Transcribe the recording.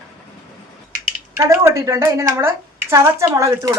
കടുക് പൊട്ടിയിട്ടുണ്ട്. ഇനി നമ്മൾ ചതച്ച മുളക് ഇട്ട് കൊടുക്കാം.